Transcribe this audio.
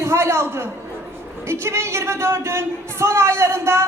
Hal aldı. 2024'ün son aylarında.